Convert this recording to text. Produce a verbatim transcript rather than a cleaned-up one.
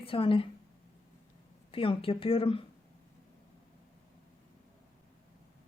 Bir tane fiyonk yapıyorum.